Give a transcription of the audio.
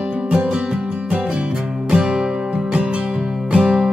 (no speech)